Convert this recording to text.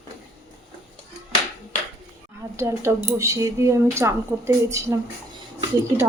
ভাত ডালটা বসিয়ে দিয়ে আমি চান করতে গেছিলাম, দেখি।